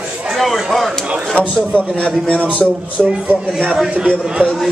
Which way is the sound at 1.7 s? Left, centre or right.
Left.